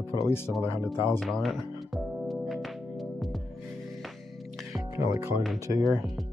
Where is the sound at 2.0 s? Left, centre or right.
Centre.